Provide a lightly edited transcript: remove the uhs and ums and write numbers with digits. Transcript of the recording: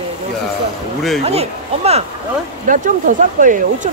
야, 올해 이거. 아니, 엄마, 나 좀 더 살 거예요. 5천.